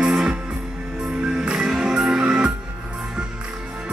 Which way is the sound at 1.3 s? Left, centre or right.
Centre.